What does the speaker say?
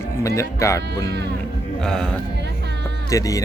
บรรยากาศบน เจดีย์